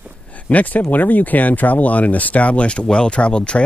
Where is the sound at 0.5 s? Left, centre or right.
Left.